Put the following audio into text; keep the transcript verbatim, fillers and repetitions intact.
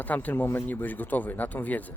Na tamten moment nie byłeś gotowy na tą wiedzę.